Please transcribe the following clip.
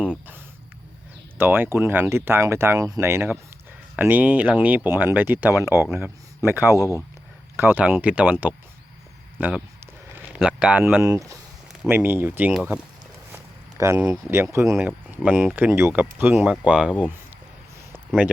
ต่อให้คุณหันทิศทางไปทางไหนนะครับ อันนี้รังนี้ผมหันไปทิศตะวันออกนะครับ ไม่เข้าครับผม เข้าทางทิศตะวันตก นะครับ หลักการมัน ไม่มีอยู่จริงหรอกครับ การเลี้ยงผึ้งนะครับ มันขึ้นอยู่กับผึ้งมากกว่าครับผม ไม่